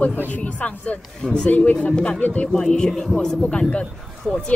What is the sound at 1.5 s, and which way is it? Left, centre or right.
Speech, left.